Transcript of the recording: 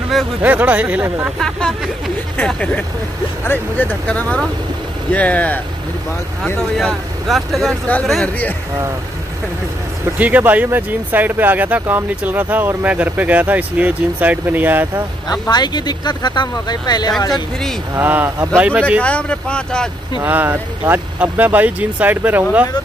थोड़ा हिले मेरे। अरे मुझे धक्का ना मारो, ये मेरी बाल। हाँ तो भैया राष्ट्रगान शुरू करें। हाँ तो ठीक है भाई, मैं जींद साइड पे आ गया था, काम नहीं चल रहा था और मैं घर पे गया था, इसलिए जींद साइड पे नहीं आया था। अब भाई की दिक्कत खत्म हो गई पहले वाली। Tension free. हाँ अब भाई मैं जींद हमने 5 आज। हाँ आज अब मैं भाई जींद साइड पे रहूंगा।